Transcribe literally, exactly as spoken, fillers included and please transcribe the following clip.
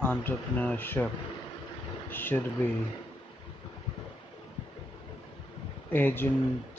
Entrepreneurship should be